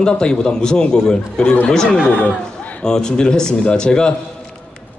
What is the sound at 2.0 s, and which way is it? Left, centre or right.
Speech, left.